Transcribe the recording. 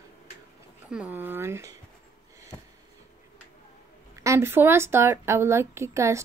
Come on. And before I start, I would like you guys